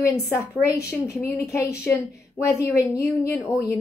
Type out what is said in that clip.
You're in separation, communication, whether you're in union or you're